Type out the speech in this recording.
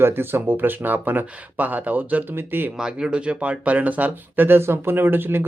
अतिसंभव प्रश्न आपण पाहत आहोत. जर तुम्ही ते मागील व्हिडिओचे पार्ट पाहिले नसाल तर त्या संपूर्ण व्हिडिओची लिंक.